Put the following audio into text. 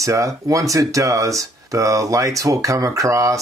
Once it does, the lights will come across.